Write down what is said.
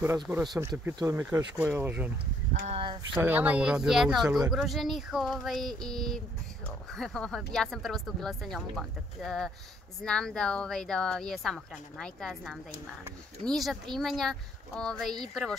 Razgovora sam te pitao da mi kažeš ko je ova žena. Šta je ona uradila jedna od ugroženih i ja sam prvo stupila sa njom u kontakt. Znam da je samohrana majka, znam da ima niža primanja i prvo